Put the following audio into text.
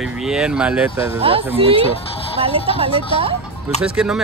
Bien maleta desde hace mucho. ¿Maleta, maleta? Pues es que no me